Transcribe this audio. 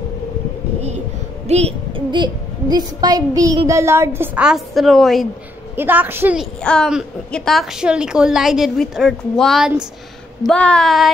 Despite being the largest asteroid, it actually collided with Earth once. Bye!